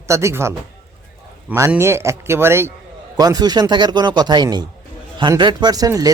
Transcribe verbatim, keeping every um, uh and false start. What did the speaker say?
অত্যাধিক ভালো। মান নিয়ে একেবারেই কনফিউশন থাকার কোনো কথাই নেই। Hundred percent.